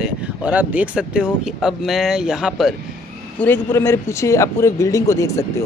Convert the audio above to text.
और आप देख सकते हो कि अब मैं यहाँ पर पूरे के पूरे मेरे पीछे आप पूरे बिल्डिंग को देख सकते हो।